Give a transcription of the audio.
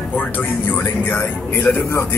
Oldoinyo Lengai est la demeure des